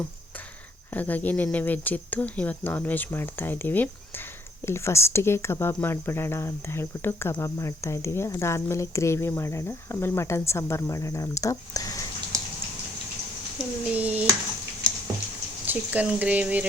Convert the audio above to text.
ಹಾಗಾಗಿ ನಿನ್ನೆ ವೆಜ್ ಇತ್ತು, ಇವತ್ತು ನಾನ್ ವೆಜ್ ಮಾಡ್ತಾಯಿದ್ದೀವಿ. ಇಲ್ಲಿ ಫಸ್ಟಿಗೆ ಕಬಾಬ್ ಮಾಡಿಬಿಡೋಣ ಅಂತ ಹೇಳ್ಬಿಟ್ಟು ಕಬಾಬ್ ಮಾಡ್ತಾಯಿದ್ದೀವಿ. ಅದಾದಮೇಲೆ ಗ್ರೇವಿ ಮಾಡೋಣ, ಆಮೇಲೆ ಮಟನ್ ಸಾಂಬಾರು ಮಾಡೋಣ ಅಂತ. ಇಲ್ಲಿ ಚಿಕನ್ ಗ್ರೇವಿ.